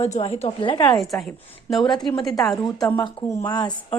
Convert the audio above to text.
जो आहे तो आपल्याला टाळायचा आहे. नवरात्रीमध्ये दारू, तंबाखू, मांस,